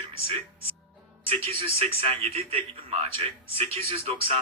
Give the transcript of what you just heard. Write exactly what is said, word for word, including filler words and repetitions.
Tirmizi, sekiz yüz seksen yedi de İbn Mace, sekiz yüz doksan.